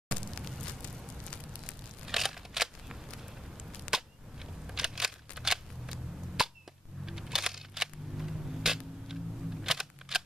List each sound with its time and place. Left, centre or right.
0.8 s fire: left
2.0 s scissors: centre
3.9 s a sound: centre
4.6 s scissors: centre
6.4 s arrow: centre
7.1 s a sound: centre